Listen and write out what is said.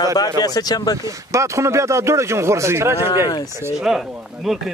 بعد بیا څه چم به کوي؟ بعد خو نو بیا دا دوړه جون غورځي. نور.